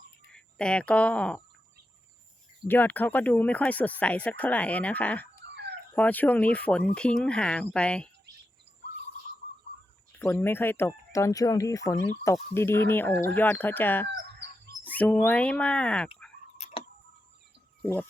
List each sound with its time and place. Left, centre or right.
0.3 s speech: centre
2.6 s speech: centre
10.1 s speech: centre
16.6 s tick-tock: left
17.8 s speech: centre